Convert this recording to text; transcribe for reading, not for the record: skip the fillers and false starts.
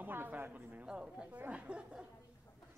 I'm on the faculty, ma'am. Oh, okay.